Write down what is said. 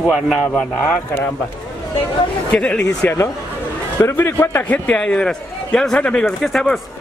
Guanábana, ah, caramba. Qué delicia, ¿no? Pero miren cuánta gente hay, de veras. Ya lo saben, amigos, aquí estamos.